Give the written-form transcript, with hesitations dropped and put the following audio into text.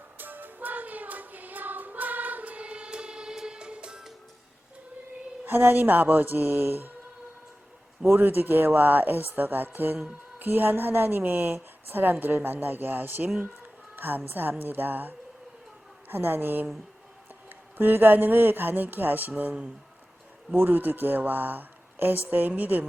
왕의 왕께 영광을. 하나님 아버지, 모르드개와 에스더 같은 귀한 하나님의 사람들을 만나게 하심 감사합니다. 하나님, 불가능을 가능케 하시는 모르드개와 에스더의 믿음을